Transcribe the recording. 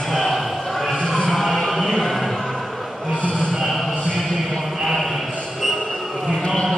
This is about you. This is about the safety of our athletes. If you don't